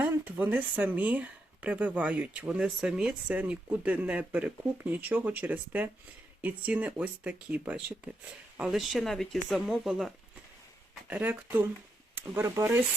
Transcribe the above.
Вони самі прививають, вони самі, це нікуди не перекуп, нічого, через те і ціни ось такі, бачите. Але ще навіть і замовила ректум барбарис.